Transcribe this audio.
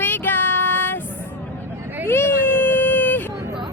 Vegas! Yee!